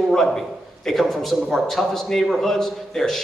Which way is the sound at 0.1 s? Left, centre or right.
Centre.